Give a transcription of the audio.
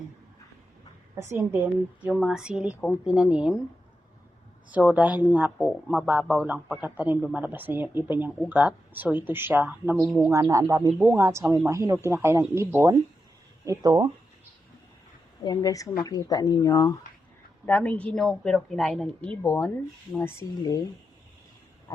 Kasi and then, yung mga sili kong tinanim, so dahil nga po mababaw lang pagkatanim, lumalabas na yung iba niyang ugat. So ito siya, namumunga na, ang dami bunga, at saka may mga hinog, kinakain ng ibon. Ito. Ayan guys, kung makita ninyo, daming hinog pero kinain ng ibon, mga sili.